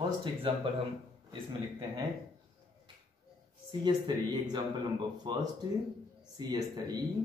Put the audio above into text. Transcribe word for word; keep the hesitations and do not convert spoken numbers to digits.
First example हम इसमें लिखते हैं C H three, example number first C H three.